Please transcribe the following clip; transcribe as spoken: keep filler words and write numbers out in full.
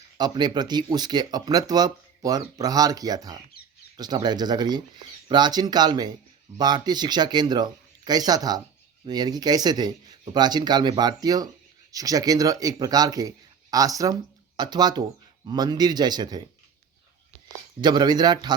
अपने प्रति उसके अपनत्व पर प्रहार किया था। प्रश्न આપણે ચર્चा કરીએ। प्राचीन काल में भारतीय शिक्षा केंद्र कैसा था, यानी कि कैसे थे? तो प्राचीन काल में भारतीय शिक्षा केंद्र एक प्रकार के आश्रम अथवा तो मंदिर जैसे थे। जब रविंद्रनाथ।